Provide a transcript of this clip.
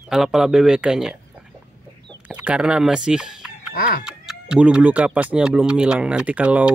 Alap-alap BWK-nya. Karena masih bulu-bulu kapasnya belum hilang. Nanti kalau